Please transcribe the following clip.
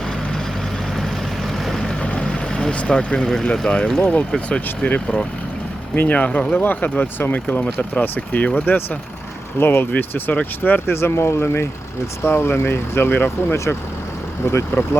Ось так він виглядає. Ловол 504 Pro. Міні-агроглеваха, 27 км траси Київ-Одеса. Ловол 244 замовлений, відставлений, взяли рахуночок, будуть проплачені.